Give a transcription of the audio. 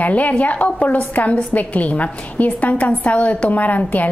Alergia o por los cambios de clima y están cansados de tomar antialérgicos.